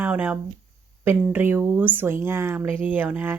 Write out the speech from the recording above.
นะเป็นริ้วสวยงามเลยทีเดียวนะคะ